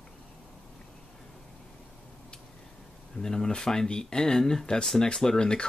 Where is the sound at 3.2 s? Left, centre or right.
Centre.